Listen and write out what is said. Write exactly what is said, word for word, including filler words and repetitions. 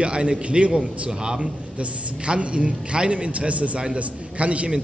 Eine Klärung zu haben. Das kann in keinem Interesse sein, das kann nicht im